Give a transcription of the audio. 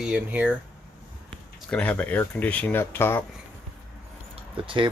In here. It's going to have an air conditioning up top. The table.